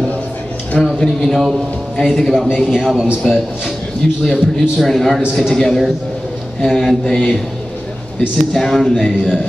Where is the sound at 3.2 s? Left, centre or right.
Centre.